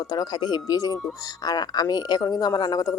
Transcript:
ভর্তাটাও খাইতে হেভি হয়েছে কিন্তু। আর আমি এখন কিন্তু আমার রান্না করতে।